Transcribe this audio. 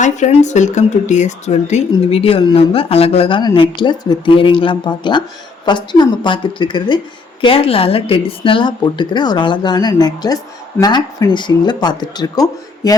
Hi friends, welcome to TS Jewellery. இந்த வீடியோவில் நம்ம அழகழகான நெக்லஸ் வித் இயரிங்லாம் பார்க்கலாம். ஃபஸ்ட்டு நம்ம பார்த்துட்டு இருக்கிறது கேரளாவில் ட்ரெடிஷ்னலாக போட்டுக்கிற ஒரு அழகான நெக்லஸ் மேட் ஃபினிஷிங்கில் பார்த்துட்ருக்கோம்.